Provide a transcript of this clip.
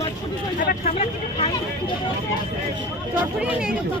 চটপটি নেই।